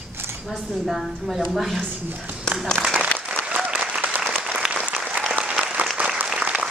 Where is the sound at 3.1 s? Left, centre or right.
Left.